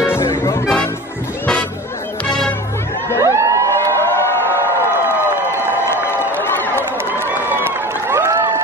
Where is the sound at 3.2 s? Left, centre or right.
Right.